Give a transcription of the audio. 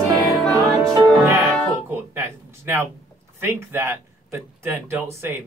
Yeah, cool, cool. Nice. Now think that, but then don't say.